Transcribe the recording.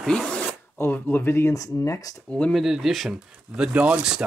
Of Levidian's next limited edition, the Dog Star.